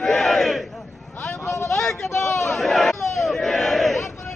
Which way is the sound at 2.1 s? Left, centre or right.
Left.